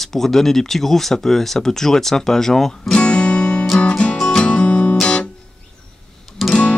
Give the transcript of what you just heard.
Pour donner des petits grooves, ça peut toujours être sympa, genre.